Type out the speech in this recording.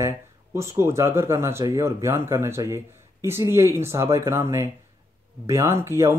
है उसको उजागर करना चाहिए और बयान करना चाहिए। इसीलिए इन सहाबा कराम ने बयान किया।